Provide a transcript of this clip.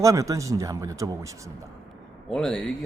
소감이 어떠신지 한번 여쭤보고 싶습니다. 원래는 일기.